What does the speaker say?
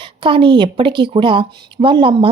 కానీ ఎప్పటికీ కూడా వాళ్ళమ్మ.